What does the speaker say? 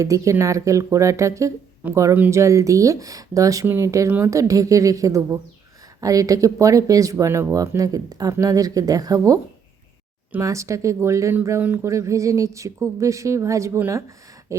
এদিকে নারকেল কোড়াটাকে গরম জল দিয়ে 10 মিনিটের মতো ঢেকে রেখে দেবো। আর এটাকে পরে পেস্ট বানাবো, আপনাদেরকে দেখাবো। মাছটাকে গোল্ডেন ব্রাউন করে ভেজে নিচ্ছি, খুব বেশি ভাজবো না।